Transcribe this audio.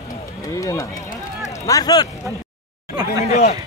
এই না। মারফত।